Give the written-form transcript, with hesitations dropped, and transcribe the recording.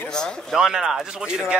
No, no, no. I just want you to guess.